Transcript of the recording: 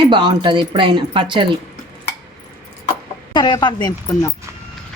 బాగుంటుంది ఎప్పుడైనా పచ్చళ్ళు. కరివేపాకు తెంపుకుందాం.